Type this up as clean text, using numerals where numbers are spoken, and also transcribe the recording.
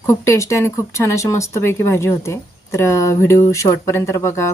खूप टेस्टी आणि खूप छान अशी मस्तपैकी भाजी होते. तर व्हिडिओ शेवटपर्यंत बघा.